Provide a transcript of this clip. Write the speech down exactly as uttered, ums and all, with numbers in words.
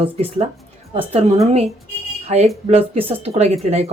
Blouse पीसला अस्तर म्हणून मी हा एक ब्लाऊज पीसचाच तुकडा घेतलेला आहे.